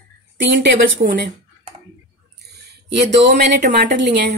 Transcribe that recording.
3 tablespoon है। ये 2 मैंने टमाटर लिए हैं।